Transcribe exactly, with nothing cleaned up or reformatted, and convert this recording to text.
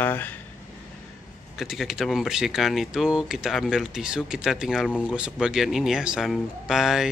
Ketika kita membersihkan itu, kita ambil tisu, kita tinggal menggosok bagian ini ya sampai.